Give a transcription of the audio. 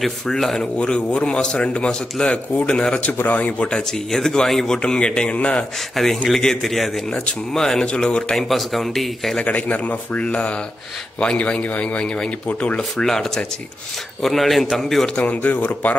ஃபுல்லாக ஒரு மாதம் 2 மாதத்தில் கூடு நிறச்சி புறா வாங்கி போட்டாச்சு. எதுக்கு வாங்கி போட்டோம்னு கேட்டிங்கன்னா அது எங்களுக்கே தெரியாது. என்ன சும்மா என்ன சொல்ல, ஒரு டைம் பாஸுக்காக வேண்டி கையில் கிடைக்க நேரமாக ஃபுல்லாக வாங்கி வாங்கி வாங்கி வாங்கி வாங்கி போட்டு உள்ள ஃபுல்லாக அடைச்சாச்சு. ஒரு நாள் என் தம்பி ஒருத்தன் வந்து ஒரு பறவை.